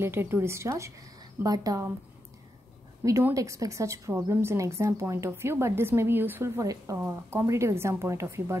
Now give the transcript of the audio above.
Related to discharge, but we don't expect such problems in exam point of view, but this may be useful for competitive exam point of view. But